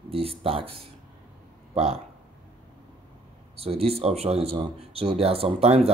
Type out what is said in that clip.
This task bar. So this option is on. So there are some times.